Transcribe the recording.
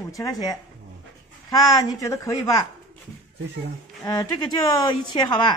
5000块钱，看你觉得可以吧？这些呢？这个就1000，好吧。